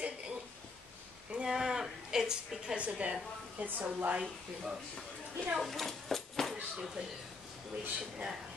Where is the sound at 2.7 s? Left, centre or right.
Right.